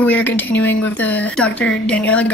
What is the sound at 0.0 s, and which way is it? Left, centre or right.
Speech, centre.